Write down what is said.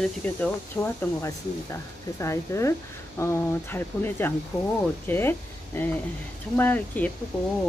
비교적 좋았던 것 같습니다. 그래서 아이들 잘 보내지 않고 이렇게 정말 이렇게 예쁘고.